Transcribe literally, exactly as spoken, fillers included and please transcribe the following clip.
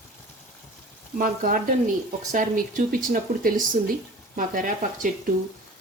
మా గార్డెన్ని ఒకసారి మీకు చూపించినప్పుడు తెలుస్తుంది. మా కరివేపాకు చెట్టు.